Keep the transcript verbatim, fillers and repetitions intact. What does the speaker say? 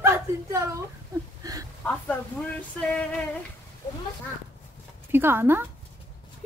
나 진짜로. 아싸 물새. 엄마. 비가 안 와?